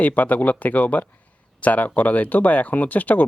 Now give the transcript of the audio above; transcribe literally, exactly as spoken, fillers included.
এই পাতাগুলোর থেকেও আবার চারা করা যাইতো বা এখনও চেষ্টা করব।